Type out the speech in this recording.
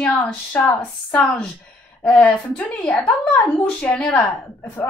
Chat، singe، فهمتوني؟ عطا الله ال mouche، يعني راه.